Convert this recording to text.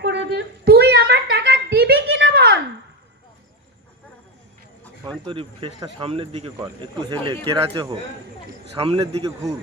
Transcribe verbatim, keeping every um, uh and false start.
করে দিন। তুই আমার টাকা দিবি কিনা বল। অন্তরি, ফেসটা সামনের দিকে কর, একটু হেলে কেরাচে হোক, সামনের দিকে ঘুর।